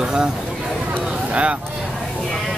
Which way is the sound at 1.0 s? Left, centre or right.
Right.